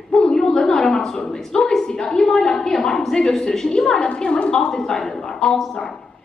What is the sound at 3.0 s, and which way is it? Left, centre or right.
Speech, centre.